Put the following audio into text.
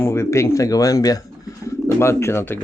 Mówię, piękne gołębie. Zobaczcie na te.